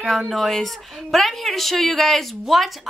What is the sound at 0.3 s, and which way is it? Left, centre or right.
Speech, centre.